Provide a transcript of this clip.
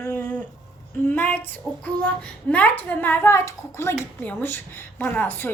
Mert ve Merve artık okula gitmiyormuş bana.